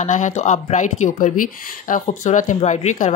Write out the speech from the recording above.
है तो आप ब्राइड के ऊपर भी खूबसूरत एम्ब्रॉयडरी करवा।